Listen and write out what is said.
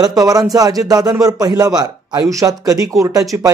शरद पवारांचा अजितदादांवर पहिला वार, आयुष्यात कधी कोर्टाची पायरी.